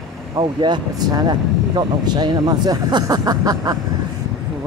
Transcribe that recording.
Oh yeah, a tenner. You got no say in the matter.